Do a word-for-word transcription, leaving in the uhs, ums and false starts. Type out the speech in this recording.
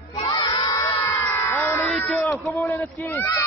ཨ་ནི་ཅོ་ཁོ་བོ་ལེ་ནಸ್ки།